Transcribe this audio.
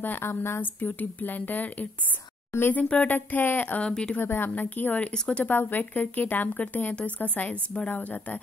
By Amna's beauty blender, it's amazing product है beautify bye आमना की, और इसको जब आप वेट करके डैम्प करते हैं तो इसका साइज़ बड़ा हो जाता है।